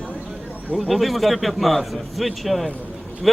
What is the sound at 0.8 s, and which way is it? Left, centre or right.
Speech, centre.